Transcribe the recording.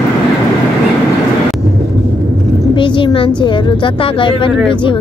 Busy मान्छेहरू जता गए पनि बिजी।